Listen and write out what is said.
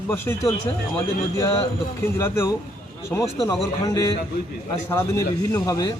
বর্ষেই চলছে। আমাদের নদিয়া দক্ষিণ জেলাতেও সমস্ত নগরখণ্ডে আজ সারাদিনে বিভিন্নভাবে।